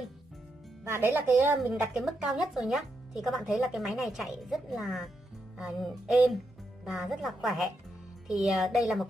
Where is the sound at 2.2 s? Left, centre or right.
Centre.